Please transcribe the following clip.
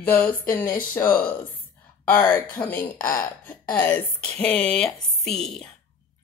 Those initials are coming up as KC.